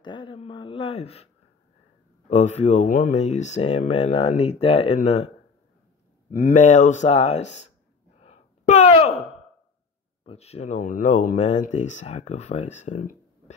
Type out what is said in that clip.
That in my life. Or if you're a woman, you saying, man, I need that in the male size. Boom! But you don't know, man. They sacrificing.